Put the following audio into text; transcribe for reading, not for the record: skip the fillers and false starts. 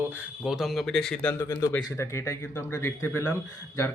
গৌতম গম্ভীরের সিদ্ধান্ত কিন্তু বেশি থাকে, এটাই কিন্তু আমরা দেখতে পেলাম। যার